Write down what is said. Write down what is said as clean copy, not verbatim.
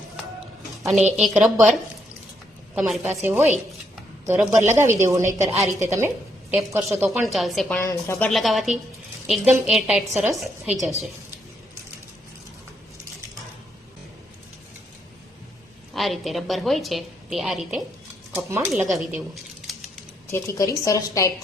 અને એક રબર તમારી પાસે હોય તો રબર લગાવી દેવું, નહીંતર આ રીતે તમે ટેપ કરશો તો પણ ચાલશે, પણ રબર લગાવવાથી એકદમ એર ટાઈટ સરસ થઈ જશે. આ રીતે રબર હોય છે તે આ રીતે કપમાં લગાવી દેવું, જેથી કરી સરસ ટાઈટ.